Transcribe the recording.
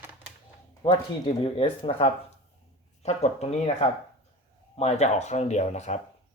ว่า TWS นะครับ ถ้ากดตรงนี้นะครับ ไมค์จะออกข้างเดียวนะครับ